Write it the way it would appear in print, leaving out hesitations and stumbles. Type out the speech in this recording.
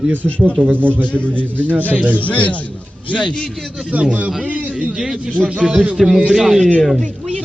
Если что, то, возможно, эти люди извинятся, да и всё. Женщина. Идите это самое, Будьте мудрее.